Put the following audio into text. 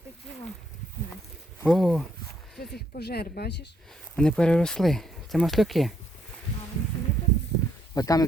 Такі во. О, Хтось їх пожер, бачиш? Вони переросли. Це маслюки. А вони самі переросли? От там.